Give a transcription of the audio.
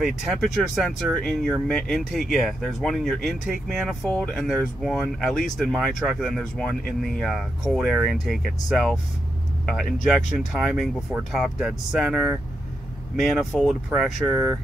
A temperature sensor in your intake. Yeah, there's one in your intake manifold, and there's one, at least in my truck, and then there's one in the cold air intake itself. Injection timing before top dead center, manifold pressure.